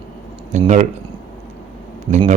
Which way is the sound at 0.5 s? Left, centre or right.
Right.